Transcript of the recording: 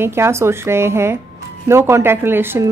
क्या सोच रहे हैं no contact relation.